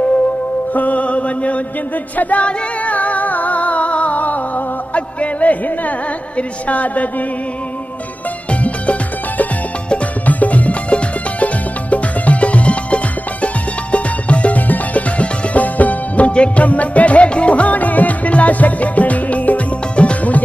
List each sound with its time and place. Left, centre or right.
0.7 s music: left
8.5 s music: left
10.2 s music: left